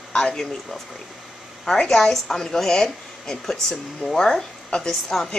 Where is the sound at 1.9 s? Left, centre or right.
Centre.